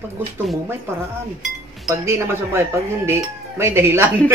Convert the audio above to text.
Pag gusto mo, may paraan. Pag di naman sa bahay, pag hindi, may dahilan.